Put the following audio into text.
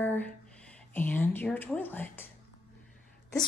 And your toilet. This